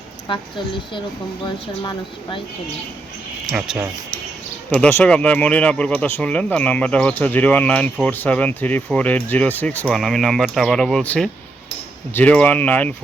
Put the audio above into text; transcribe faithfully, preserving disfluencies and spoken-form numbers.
পাঁচচল্লিশ এরকম বয়সের মানুষ পাই চলি। আচ্ছা, তো দর্শক, আপনারা মনিরাপুর কথা শুনলেন। তার নাম্বারটা হচ্ছে zero one nine four seven three four eight zero six one. আমি নাম্বারটা আবারও বলছি, zero one nine.